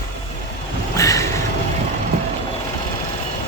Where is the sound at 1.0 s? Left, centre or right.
Centre.